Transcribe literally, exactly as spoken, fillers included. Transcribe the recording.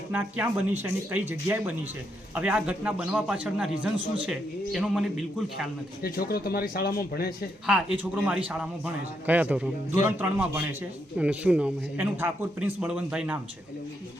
ઘટના ક્યાં બની છે અને કઈ જગ્યાએ બની છે, હવે આ ઘટના બનવા પાછળના રીઝન શું છે એનો મને બિલકુલ ખ્યાલ નથી. એ છોકરો તમારી શાળામાં ભણે છે? હા, એ છોકરો મારી શાળામાં ભણે છે. કયા ધોરણ? ધોરણ ત્રણમાં ભણે છે. અને શું નામ છે? એનું ઠાકોર પ્રિન્સ બળવંતભાઈ નામ છે.